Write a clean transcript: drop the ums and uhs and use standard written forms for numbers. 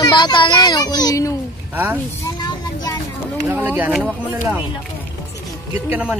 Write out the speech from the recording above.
Ang bata na yun, ang kulino. Ha? Wala kang lagyan. Hawak mo na lang. Cute ka naman.